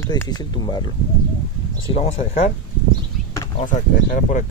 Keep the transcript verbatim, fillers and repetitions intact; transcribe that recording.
Difícil tumbarlo. Así lo vamos a dejar. Vamos a dejar por acá.